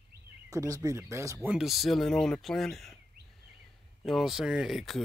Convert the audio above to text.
Could this be the best window sealing on the planet? You know what I'm saying? It could.